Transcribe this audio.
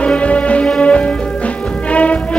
(no speech)